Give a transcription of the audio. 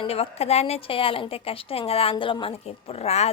ఒక్కదాన్నే చేయాలంటే కష్టం కదా, అందులో మనకి ఎప్పుడు రాదు.